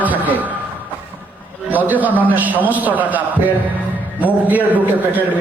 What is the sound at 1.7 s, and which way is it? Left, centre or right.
A man's voice, right.